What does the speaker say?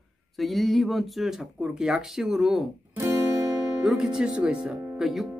그래서 1, 2번 줄 잡고 이렇게 약식으로 이렇게 칠 수가 있어요. 그러니까 6.